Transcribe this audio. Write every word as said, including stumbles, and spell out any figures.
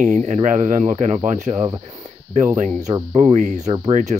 And rather than looking at a bunch of buildings or buoys or bridges.